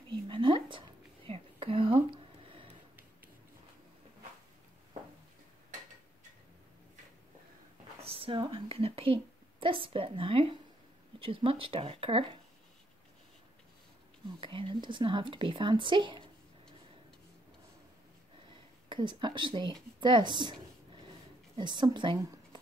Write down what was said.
Wee minute. There we go. So I'm going to paint this bit now, which is much darker. Okay, and it doesn't have to be fancy, because actually this is something.